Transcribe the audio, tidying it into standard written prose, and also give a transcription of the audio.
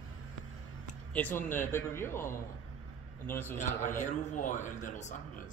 ¿Es un pay-per-view o no es un Ayer hubo el de Los Ángeles.